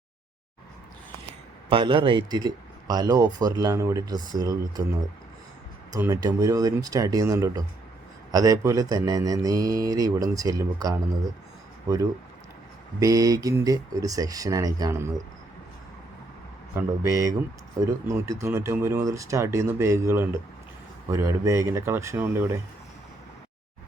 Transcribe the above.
പല റേറ്റിൽ പല ഓഫറിലാണ് ഇവിടെ ഡ്രസ്സുകൾ വിൽക്കുന്നത്. 99 രൂപ മുതലും സ്റ്റാർട്ട് ചെയ്യുന്നുണ്ട് കേട്ടോ. അതേപോലെ തന്നെ ഞാൻ നേരെ ഇവിടെ നിന്ന് ചെല്ലുമ്പോൾ കാണുന്നത് ഒരു ബാഗിന്റെ ഒരു സെക്ഷനാണ് ഈ കാണുന്നത്. കണ്ടോ, ബാഗും ഒരു 199 മുതൽ സ്റ്റാർട്ട് ചെയ്യുന്ന ബാഗുകളുണ്ട്. ഒരുപാട് ബാഗിന്റെ കളക്ഷനുണ്ട് ഇവിടെ.